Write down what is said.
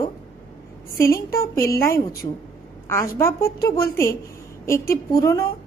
সিলিংটাও পেল্লায় উঁচু। আসবাবপত্র বলতে একটি পুরনো